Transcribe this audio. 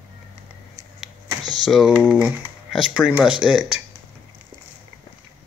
So that's pretty much it.